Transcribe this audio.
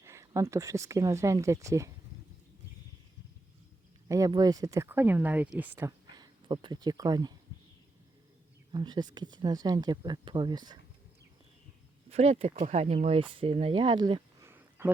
On to wszystkie narzędzia ci. A ja boję się tych koni nawet iść tam, popri ті коні. On wszystkie ті narzędzia powiózł. Fryty, kochani moi, najadli. Bo